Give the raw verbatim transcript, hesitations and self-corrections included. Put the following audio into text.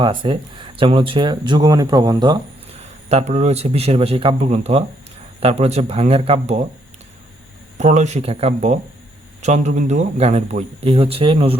আছে, যেমন হচ্ছে যুগবাণী প্রবন্ধ, তারপরে রয়েছে বিষের বাঁশি কাব্যগ্রন্থ, তারপর হচ্ছে ভাঙ্গার কাব্য, প্রলয় শিখা কাব্য, চন্দ্রবিন্দু গানের বই। এই হচ্ছে নজরুল।